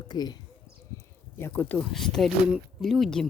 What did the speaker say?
Як ото старим людям.